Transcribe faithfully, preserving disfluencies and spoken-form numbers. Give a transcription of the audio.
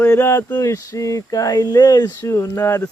কইরা তুই শিখাইলে সোনার।